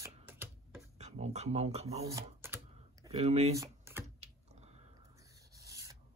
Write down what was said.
Come on, come on, come on. Goomy.